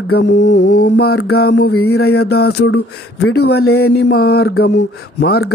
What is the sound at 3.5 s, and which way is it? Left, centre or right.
Mantra, left.